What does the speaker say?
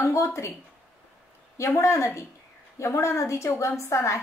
गंगोत्री. यमुना नदी. यमुना नदीचे उगमस्थान आहे.